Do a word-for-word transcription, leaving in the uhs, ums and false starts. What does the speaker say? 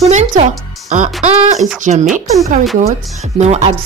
Pimento. Uh-uh, it's Jamaican curry goat. Now add